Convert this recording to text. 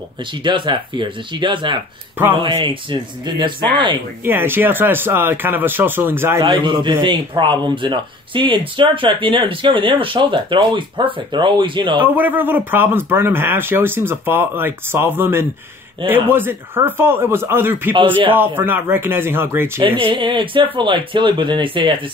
And she does have fears, and she does have problems, angst, and that's fine. Yeah, and she also has kind of a social anxiety a little bit. Thing, problems and all. See, in Star Trek, they never Discovery, they never show that. They're always perfect. They're always, you know. Oh, whatever little problems Burnham has, she always seems to solve them, and it wasn't her fault. It was other people's fault for not recognizing how great she is. And except for like Tilly, but then they say they have to